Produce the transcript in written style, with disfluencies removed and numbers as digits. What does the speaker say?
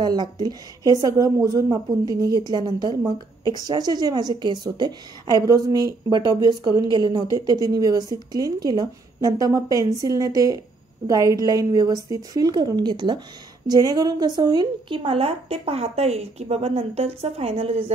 लागतील हे सगळं मोजून मापून तिने घेतल्यानंतर मग एक्स्ट्राचे जे माझे केस होते, eyebrows me but obvious करून गेले नव्हते, ते तिने व्यवस्थित क्लीन केलं. नंतर मग पेन्सिलने ते गाईडलाईन व्यवस्थित फिल करून घेतलं, जेणेकरून कसं होईल की मला ते पाहता येईल की बाबा नंतरचं फायनल रिझल्ट.